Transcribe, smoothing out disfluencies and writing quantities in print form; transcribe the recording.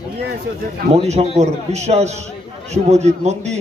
Manishankar Biswas, Subhajit Nandi.